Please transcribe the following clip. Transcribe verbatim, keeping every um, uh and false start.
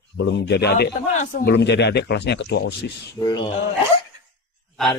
Belum jadi adik, Ketemu langsung. Belum jadi adik kelasnya ketua OSIS. Belum.